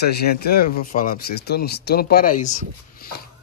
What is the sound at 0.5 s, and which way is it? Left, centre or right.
Speech, left.